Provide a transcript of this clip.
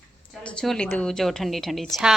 શું લીધું? જો, ઠંડી ઠંડી છા.